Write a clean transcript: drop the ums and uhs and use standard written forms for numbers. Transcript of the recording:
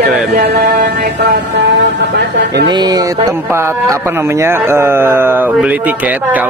Keren. Ini tempat apa namanya beli tiket.